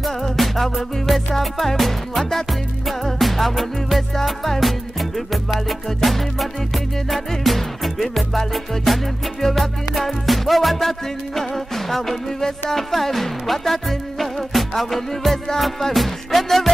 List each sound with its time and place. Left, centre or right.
0.0 s music: centre
12.4 s music: centre
12.7 s music: centre